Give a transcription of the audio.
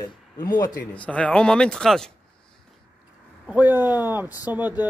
Lmuwaṭinin. Ṣaḥiḥ. Ɛumar, min teqqared? Xuya Ɛebd Ṣṣamad,